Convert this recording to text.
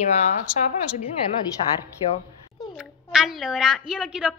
Cioè, ma poi non c'è bisogno nemmeno di cerchio. Allora, io lo chiudo.